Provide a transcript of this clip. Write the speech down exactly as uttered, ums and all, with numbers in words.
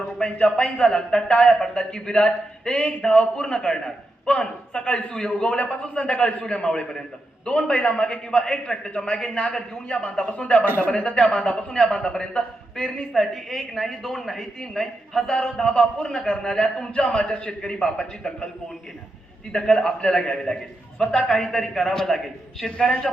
रुपयांच्या पैजा लागतात, टाळ्या पडतात की विराट एक धाव पूर्ण करणार. पण सकाळी सूर्य उगवल्यापासून संध्याकाळी सूर्य मावळेपर्यंत दोन बैलामागे किंवा एक ट्रॅक्टरच्या मागे नांगर घेऊन या बांधापासून त्या बांधापर्यंत, त्या बांधापासून या बांधापर्यंत पेरणीसाठी एक नाही, दोन नाही, तीन नाही, हजारो धावा पूर्ण करणाऱ्या तुमच्या माझ्या शेतकरी बापाची दखल कोण घेणार? ती दखल आपल्याला घ्यावी लागेल. स्वतः काहीतरी करावं लागेल शेतकऱ्यांच्या.